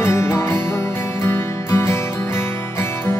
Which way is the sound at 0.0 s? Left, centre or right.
Left.